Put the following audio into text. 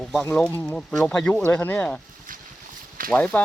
บังลมลมพายุเลยคันนี้ ไหวปะ